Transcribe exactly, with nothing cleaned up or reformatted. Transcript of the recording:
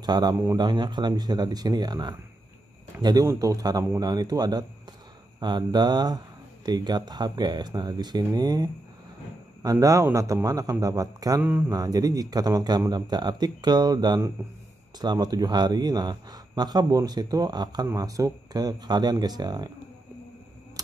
Cara mengundangnya kalian bisa lihat di sini ya. Nah, jadi untuk cara mengundang itu ada ada tiga tahap guys. Nah, di sini Anda undang teman akan mendapatkan, nah jadi jika teman kalian mendapatkan artikel dan selama tujuh hari, nah maka bonus itu akan masuk ke kalian guys ya.